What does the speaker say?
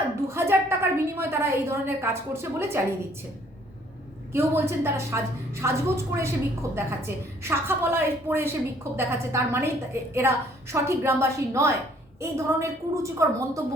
2000 টাকার বিনিময়ে তারা এই ধরনের কাজ করছে বলে চালিয়ে দিচ্ছেন। কেউ বলছেন তারা সাজগোজ করে এসে বিক্ষোভ দেখাচ্ছে, শাখা পলা পরে এসে বিক্ষোভ দেখাচ্ছে, তার মানেই এরা সঠিক গ্রামবাসী নয়। এই ধরনের কুরুচিকর মন্তব্য।